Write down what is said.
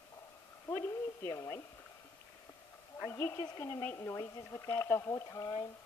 What are you doing? Are you just going to make noises with that the whole time?